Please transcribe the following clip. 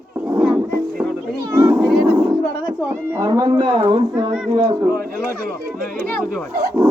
আরমান না, হইছে, একদিকে আসো।